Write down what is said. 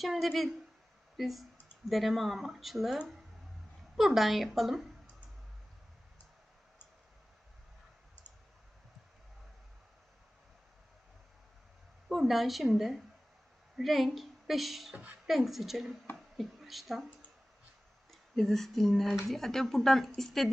Şimdi biz deneme amaçlı buradan yapalım. Buradan şimdi renk ve renk seçelim ilk başta. Yazı stilinden ziyade buradan istediğimiz.